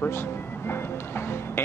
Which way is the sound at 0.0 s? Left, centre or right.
Left.